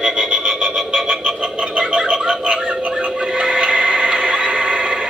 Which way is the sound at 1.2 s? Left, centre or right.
Right.